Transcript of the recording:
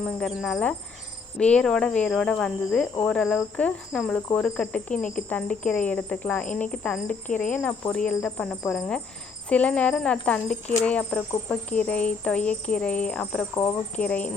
டைமுங்கிறதுனால வேரோட வேரோட வந்தது. ஓரளவுக்கு நம்மளுக்கு ஒரு கட்டுக்கு இன்றைக்கி தண்டுக்கீரை எடுத்துக்கலாம். இன்றைக்கி தண்டுக்கீரையை நான் பொரியல் தான் பண்ண போகிறேங்க. சில நேரம் நான் தண்டுக்கீரை, அப்புறம் குப்பைக்கீரை, தொய்யக்கீரை, அப்புறம் கோவக்கீரை.